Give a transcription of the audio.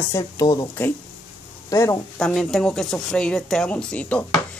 Hacer todo, ¿ok? Pero también tengo que sofreír este jamoncito.